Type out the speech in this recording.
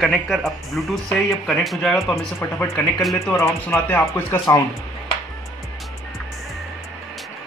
Connect कर, अब Bluetooth से ये कनेक्ट हो जाएगा, तो हम इसे फटाफट कनेक्ट कर लेते हैं और हम सुनाते हैं आपको इसका साउंड।